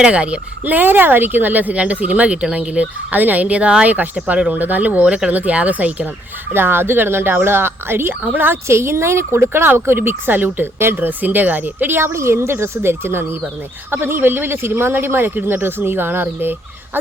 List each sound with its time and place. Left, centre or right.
0.0 s speech: centre
6.5 s speech: right
8.6 s speech: right